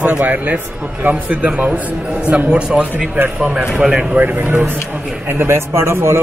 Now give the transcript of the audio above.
Wireless, comes with the mouse, supports all three platform, Apple, Android, Windows. And the best part of all of